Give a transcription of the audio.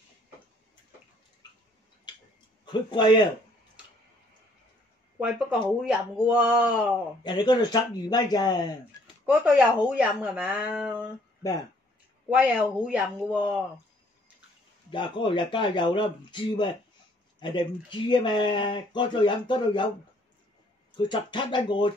佢貴啊！貴不過好飲嘅喎。人哋嗰度12蚊咋。嗰度又好飲係嘛？咩啊？貴又好飲嘅喎。嗱，嗰度又加油啦，唔知咩？人哋唔知啊嘛，嗰度飲嗰度有，佢17蚊我。